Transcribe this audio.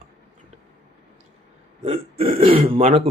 మనకు.